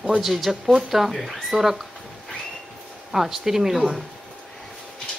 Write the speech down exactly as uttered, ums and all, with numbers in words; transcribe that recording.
Oggi jackpot сорок, а, четыре миллиона.